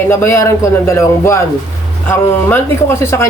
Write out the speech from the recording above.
Nabayaran ko ng 2 buwan. Ang monthly ko kasi sa kanya